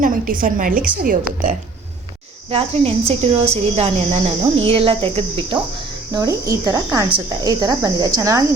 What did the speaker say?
ನಮಗೆ ಟಿಫನ್ ಮಾಡಲಿಕ್ಕೆ ಸರಿ ಹೋಗುತ್ತೆ. ರಾತ್ರಿ ನೆನೆಸಿಟ್ಟಿರೋ ಸಿರಿಧಾನ್ಯನ ನಾನು ನೀರೆಲ್ಲ ತೆಗೆದುಬಿಟ್ಟು ನೋಡಿ, ಈ ಥರ ಕಾಣಿಸುತ್ತೆ, ಈ ಥರ ಬಂದಿದೆ ಚೆನ್ನಾಗಿ.